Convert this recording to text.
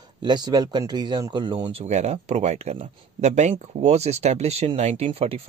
Less developed countries हैं उनको loans वगैरह प्रोवाइड करना। The bank was establish in 1945।